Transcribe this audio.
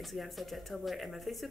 Instagram, Snapchat, Tumblr, and my Facebook.